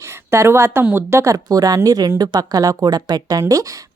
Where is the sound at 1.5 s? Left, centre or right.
Right.